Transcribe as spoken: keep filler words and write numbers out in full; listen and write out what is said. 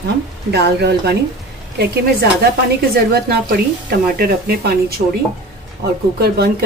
हम डाल रहल बानी, क्या में ज़्यादा पानी की ज़रूरत ना पड़ी, टमाटर अपने पानी छोड़ी। और कुकर बंद कर।